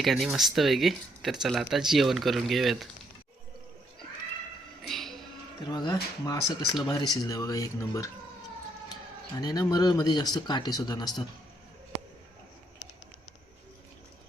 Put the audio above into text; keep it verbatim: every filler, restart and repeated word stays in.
ठिकाणी मस्तपैकी. तर चला, आता जेवण करून घेऊयात. तर बघा, मासं कसलं भारी शिजलं बघा, एक नंबर. आणि ना मरळमध्ये जास्त काटे सुद्धा नसतात.